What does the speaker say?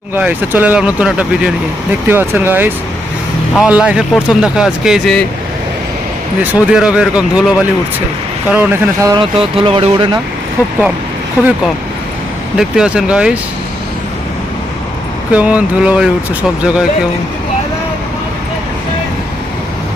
Guys, চলে এলাম নতুন একটা ভিডিও নিয়ে। দেখতে পাচ্ছেন গাইস, আমার লাইফে প্রথম দেখা আজকে যে সৌদি আরবে এরকম ধুলোবালি উঠছে, কারণ এখানে সাধারণত ধুলোবালি ওঠে না, খুব কম, খুবই কম। দেখতে পাচ্ছেন গাইস কেমন ধুলোবালি উঠছে সব জায়গায়, কেমন।